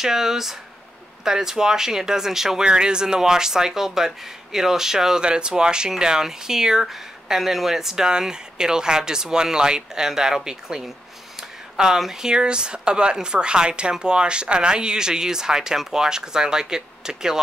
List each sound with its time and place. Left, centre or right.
0.0 s speech: centre